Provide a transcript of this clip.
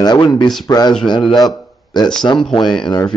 I wouldn't be surprised if we ended up at some point in our